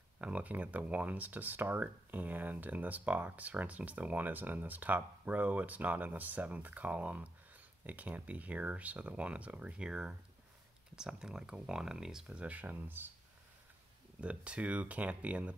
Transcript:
I'm looking at the ones to start, and in this box, for instance, the 1 isn't in this top row, it's not in the seventh column, it can't be here, so the 1 is over here. Get something like a 1 in these positions. The 2 can't be in the